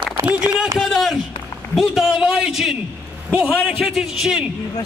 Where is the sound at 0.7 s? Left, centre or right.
Centre.